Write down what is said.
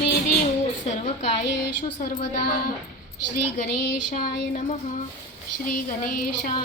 मे देवो सर्वकार्येषु सर्वदा. श्री गणेशाय नमः. श्री गणेशाय.